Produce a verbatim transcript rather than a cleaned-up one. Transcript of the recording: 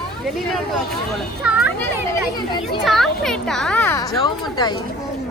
சாக்லேட்டா? ஜவு மிட்டாய்.